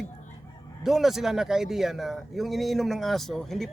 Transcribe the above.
Doon na sila naka-idea na yung iniinom ng aso, hindi.